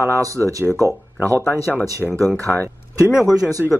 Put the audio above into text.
拉式的结构，然后单向的前跟开。平面回旋是一个。